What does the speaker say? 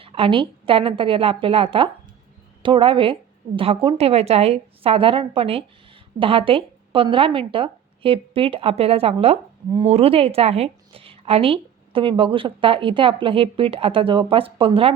आणि त्यानंतर याला आपल्याला आता थोडा वेळ झाकून ठेवायचं आहे. साधारणपणे 10 ते 15 मिनटं हे पीठ आपल्याला चांगलं मुरू द्यायचं आहे. आणि तुम्ही बघू शकता, इथे आपलं हे पीठ आता जवळपास 15